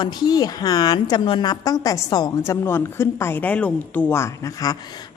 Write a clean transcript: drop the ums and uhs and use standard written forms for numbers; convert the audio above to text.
ที่หารจำนวนนับตั้งแต่ 2จำนวนขึ้นไปได้ลงตัวนะคะ